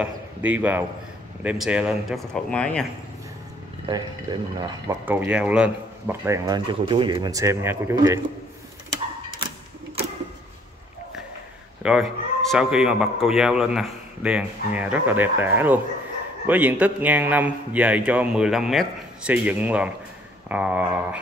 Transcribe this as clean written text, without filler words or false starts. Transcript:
Đi vào đem xe lên rất là thoải mái nha. Đây, để mình bật cầu dao lên, bật đèn lên cho cô chú anh chị mình xem nha cô chú anh chị. Rồi sau khi mà bật cầu dao lên nè, đèn nhà rất là đẹp đẽ luôn. Với diện tích ngang 5 dài cho 15 m, xây dựng là